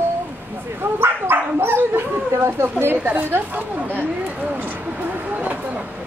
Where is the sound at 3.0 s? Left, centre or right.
Right.